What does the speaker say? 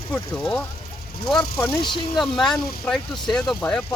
ಬಿಟ್ಟು you are punishing a man who try to save the.